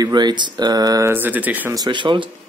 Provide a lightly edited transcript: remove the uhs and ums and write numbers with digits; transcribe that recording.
Calibrate the detection threshold.